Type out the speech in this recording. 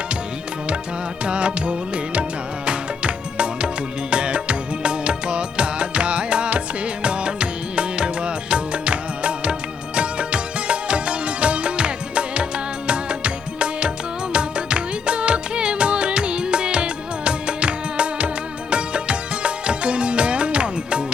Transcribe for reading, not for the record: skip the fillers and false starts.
এই কথাটা ভোলেন না, মন খুলিয়া কুমো কথা যায় আছে মনের বাসনা। বন্ধু এক বেলা না দেখলে তোমাক দুই চোখে মোর নিন্দে ধরে না। কন্যা মন।